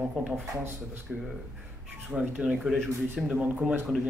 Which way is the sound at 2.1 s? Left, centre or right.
Centre.